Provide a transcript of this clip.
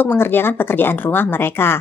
Mengerjakan pekerjaan rumah mereka.